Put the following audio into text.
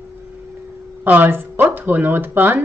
Az otthonodban.